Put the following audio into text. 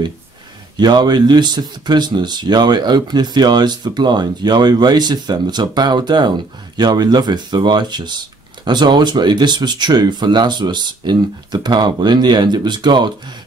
Yahweh looseth the prisoners, Yahweh openeth the eyes of the blind, Yahweh raiseth them that are bowed down, Yahweh loveth the righteous. And so ultimately this was true for Lazarus in the parable. In the end it was God